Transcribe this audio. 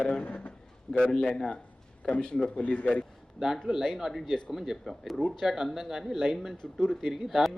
గౌరవనీయులైన commissioner of police గారికి దాంట్లో లైన్ ఆడిట్ చేసుకోమని చెప్పాం. రూట్ చార్ట్ అందంగానే లైన్ మెన్ చుట్టూరు తిరిగి దాని.